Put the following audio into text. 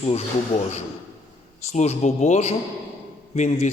Службу Божу. Службу Божу він.